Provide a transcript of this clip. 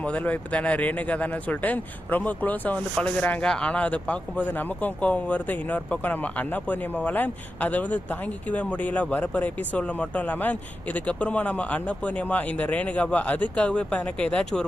முதல் வைப்பு தானே, ரேணுகா தானே சொல்லிட்டு ரொம்ப க்ளோஸாக வந்து பழகுறாங்க. ஆனால் அதை பார்க்கும்போது நமக்கும் கோபம் வருது. இன்னொரு பக்கம் நம்ம அன்னபூர்ணிமாவால் அதை வந்து தாங்கிக்கவே முடியல. வரப்போகிற எபிசோடில் மட்டும் இல்லாமல் இதுக்கப்புறமா நம்ம அன்னபூர்ணிமா இந்த ரேணுகாவை அதுக்காகவே இப்போ எனக்கு ஏதாச்சும் ஒரு